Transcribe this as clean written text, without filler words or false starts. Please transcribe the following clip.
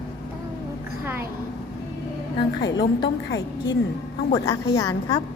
ต้มไข่ ตั้งไข่ลมต้มไข่กิน ท่องบทอาขยานครับ